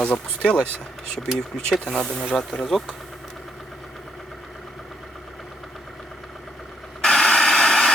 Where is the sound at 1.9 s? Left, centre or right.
Centre.